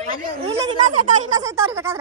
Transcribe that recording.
ಇಲ್ಲ, ಇನ್ನೊಂದ್ ಸೈತ್ ತಗೋರಿ, ಇನ್ನೊಂದ್ ಸೈತ್ ತಗೋರಿ ಬೇಕಾದ್ರೆ.